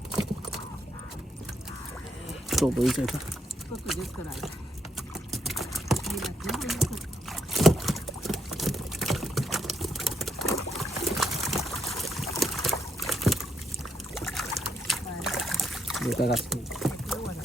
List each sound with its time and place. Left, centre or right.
2.5 s speech: centre
4.9 s typing: centre
10.5 s a sound: centre
14.2 s boat: centre
14.6 s splash: centre
16.3 s rowboat: centre